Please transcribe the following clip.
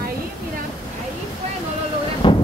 Ahí, mira, ahí fue, no lo logré.